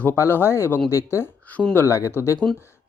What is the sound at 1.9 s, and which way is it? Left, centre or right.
Speech, left.